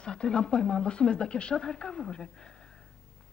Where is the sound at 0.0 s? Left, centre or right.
Centre.